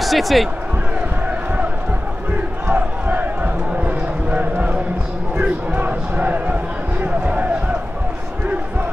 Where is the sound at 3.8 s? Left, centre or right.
Right.